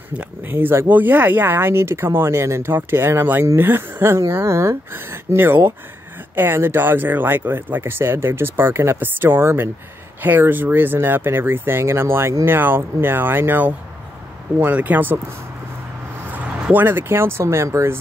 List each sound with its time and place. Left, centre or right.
0.1 s speech: right
16.7 s speech: right